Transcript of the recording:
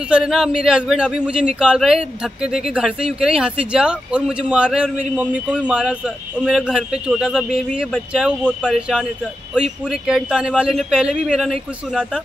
तो सर है ना, मेरे हस्बैंड अभी मुझे निकाल रहे हैं धक्के दे के घर से, यूँ कह रहे हैं यहाँ से जा, और मुझे मार रहे हैं और मेरी मम्मी को भी मारा सर। और मेरा घर पे छोटा सा बेबी है, बच्चा है, वो बहुत परेशान है सर। और ये पूरे कैंट थाने वाले ने पहले भी मेरा नहीं कुछ सुना था।